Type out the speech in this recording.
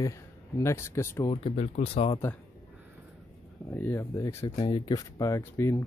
Next के store के बिल्कुल साथ है। ये आप देख सकते हैं, ये गिफ्ट पैक्स भी।